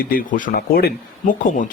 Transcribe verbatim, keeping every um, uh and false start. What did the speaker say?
ঘোষণা করেন মুখ্যমন্ত্রী।